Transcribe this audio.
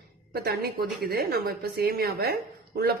இப்போ தண்ணி கொதிக்குது. நம்ம இப்போ சேமியாவை உள்ள